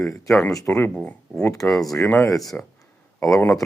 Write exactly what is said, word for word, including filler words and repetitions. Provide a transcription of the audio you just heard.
Тягнеш ту рибу, вудка згинається, але вона.